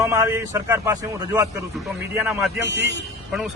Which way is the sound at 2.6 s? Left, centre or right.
Left.